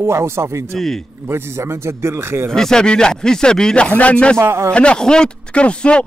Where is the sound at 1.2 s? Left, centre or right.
Right.